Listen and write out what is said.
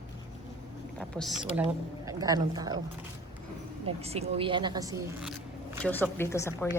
Tapos walang ganong tao. Nagsinguya na kasi Chuseok dito sa Korea.